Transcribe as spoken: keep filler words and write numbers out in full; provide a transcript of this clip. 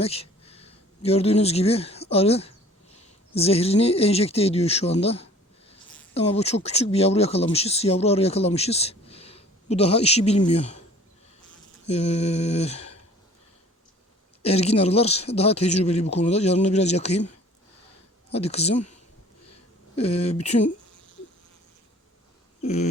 Gördüğünüz gibi arı zehrini enjekte ediyor şu anda. Ama bu çok küçük bir yavru yakalamışız. Yavru arı yakalamışız. Bu daha işi bilmiyor. Ee, ergin arılar daha tecrübeli bu konuda. Canını biraz yakayım. Hadi kızım. Ee, bütün e,